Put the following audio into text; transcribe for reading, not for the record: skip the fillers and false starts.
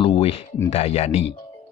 luwih ndayani.